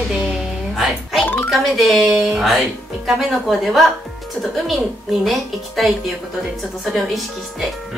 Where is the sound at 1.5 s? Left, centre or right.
Centre.